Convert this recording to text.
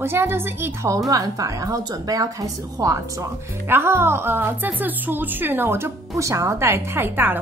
我现在就是一头乱发，然后准备要开始化妆。然后这次出去呢，我就不想要带太大的。